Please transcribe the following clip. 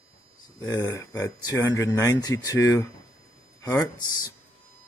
So they're about 292 hertz.